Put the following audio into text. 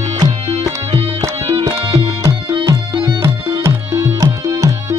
(no speech)